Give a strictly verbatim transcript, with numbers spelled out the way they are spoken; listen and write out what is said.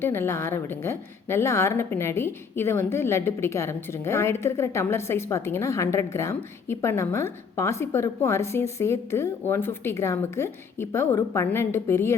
நல்லா ஆற விடுங்க. நல்லா ஆறின பின்னாடி இதை வந்து லட்டு பிடிக்க ஆரம்பிச்சிருங்க. நான் எடுத்திருக்கிற டம்ளர் சைஸ் பார்த்தீங்கன்னா ஹண்ட்ரட் கிராம். இப்போ நம்ம பாசிப்பருப்பும் அரிசியும் சேர்த்து ஒன் ஃபிஃப்டி கிராமுக்கு இப்போ ஒரு பன்னெண்டு பெரிய.